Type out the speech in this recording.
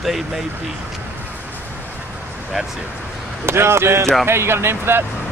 They may be. That's it. Good job, man. Good job. Hey, you got a name for that?